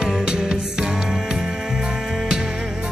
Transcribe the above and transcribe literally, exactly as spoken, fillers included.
The sand.